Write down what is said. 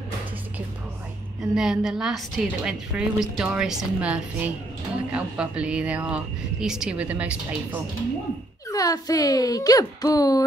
Just a good boy. And then the last two that went through was Doris and Murphy. And look how bubbly they are. These two were the most playful. Murphy, good boy.